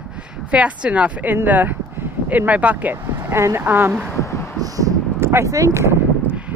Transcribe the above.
fast enough in my bucket. And I think